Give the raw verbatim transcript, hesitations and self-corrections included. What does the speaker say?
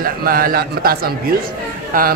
Ma- mataas ang views. Um,